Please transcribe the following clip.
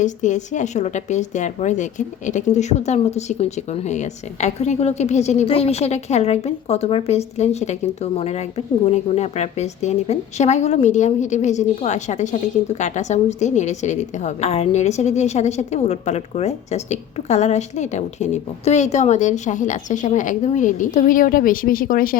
Paste দিয়েছি, আর 16টা paste দেওয়ার পরে দেখেন এটা কিন্তু সুতার মতো চিকন চিকন হয়ে গেছে। এখন এগুলোকে ভেজে নিব। এই বিষয়টা খেয়াল রাখবেন, কতবার পেস্ট দিলেন সেটা কিন্তু মনে রাখবেন, গুনে গুনে আপনারা পেস্ট দিয়ে নেবেন। সেমাইগুলো মিডিয়াম হিটে ভেজে নিব, আর সাথে সাথে কিন্তু কাঁটা চামচ দিয়ে নেড়ে চেড়ে দিতে হবে। আর নেড়ে চেড়ে দিয়ে সাথে সাথে উলট পালট করে জাস্ট একটু কালার আসলে এটা উঠিয়ে নিব। তো এই তো আমাদের শাহি লাচ্ছা সেমাই একদমই রেডি। তো ভিডিওটা বেশি বেশি করে শেয়ার।